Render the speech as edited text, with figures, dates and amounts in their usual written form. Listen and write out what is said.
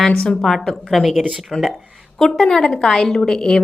ഡാൻസും പാട്ടും ക്രമീകരിച്ചിട്ടുണ്ട്. കുട്ടനാടൻ കായലിലൂടെ.